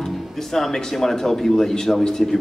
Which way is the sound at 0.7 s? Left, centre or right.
Centre.